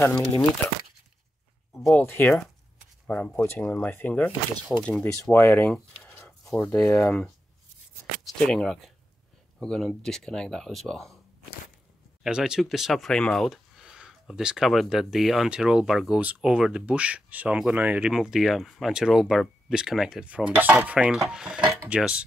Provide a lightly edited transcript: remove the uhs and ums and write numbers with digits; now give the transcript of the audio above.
10 millimeter bolt here, where I'm pointing with my finger, just holding this wiring for the steering rack. We're gonna disconnect that as well. As I took the subframe out, I've discovered that the anti-roll bar goes over the bush, so I'm gonna remove the anti-roll bar disconnected from the subframe, just.